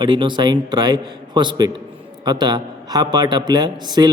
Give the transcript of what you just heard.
Adenosine triphosphate. आता हा part आपल्या सेल.